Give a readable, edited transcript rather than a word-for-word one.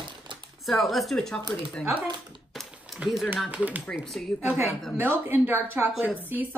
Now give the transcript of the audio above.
So let's do a chocolatey thing. Okay. These are not gluten-free, so you can have them. Milk and dark chocolate, sea salt.